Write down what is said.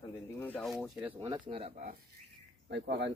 Indakeming da·o serious ong·ana chinga ra·baa. Maiko agan.